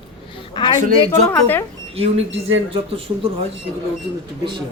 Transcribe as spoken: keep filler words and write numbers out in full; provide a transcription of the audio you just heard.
আর যে কোনো হাতের ইউনিক ডিজাইন যত সুন্দর হয় সেগুলো ওজন একটু বেশি হয়।